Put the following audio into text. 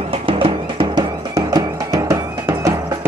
(no speech)